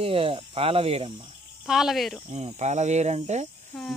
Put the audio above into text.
పాలవేరమ్మ. పాలవేరు. పాలవేరు అంటే.